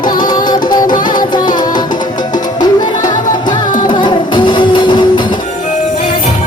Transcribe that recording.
बाप माझा भीमराव.